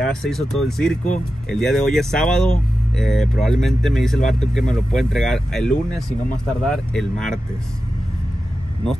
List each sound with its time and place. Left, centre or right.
0.0 s speech: centre